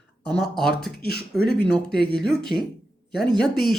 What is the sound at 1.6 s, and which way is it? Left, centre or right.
Speech, centre.